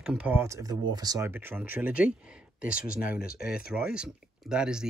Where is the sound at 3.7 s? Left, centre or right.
Centre.